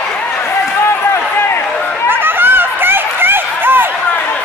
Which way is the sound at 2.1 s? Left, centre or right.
Right.